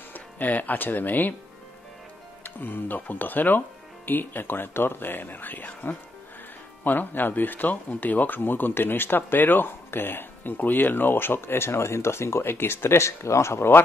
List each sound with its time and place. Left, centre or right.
0.1 s speech: left
2.4 s speech: left